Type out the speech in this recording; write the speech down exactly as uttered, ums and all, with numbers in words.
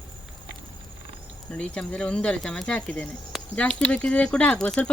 ನೋಡಿ, ಈ ಚಮಚದಲ್ಲಿ ಒಂದೂವರೆ ಚಮಚ ಹಾಕಿದ್ದೇನೆ. ಜಾಸ್ತಿ ಬೇಕಿದ್ರೆ ಕೂಡ ಹಾಕುವ ಸ್ವಲ್ಪ.